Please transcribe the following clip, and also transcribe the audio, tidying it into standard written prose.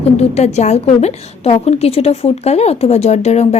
দুধটা জাল করবেন তখন কিছুটা ফুড কালার অথবা জর্দা রং।